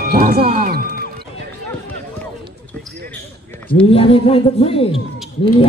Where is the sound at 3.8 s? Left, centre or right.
Centre.